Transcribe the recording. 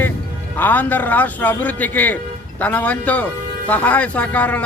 ఆంధ్ర రాష్ట్ర అభివృద్ధికి తన వంతు సహాయ సహకారాలు.